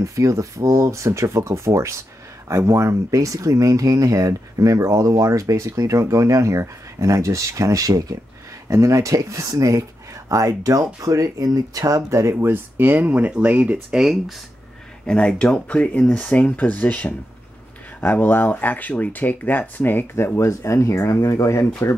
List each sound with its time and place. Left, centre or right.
0.0 s speech: right
11.0 s speech: right
12.2 s speech: right
12.5 s speech: right
13.9 s speech: centre
15.0 s speech: centre; by 20.3 s left
20.3 s speech: left